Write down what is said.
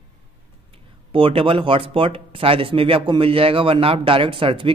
Portable hotspot शायद इसमें भी आपको मिल जाएगा, वरना आप डायरेक्ट सर्च भी।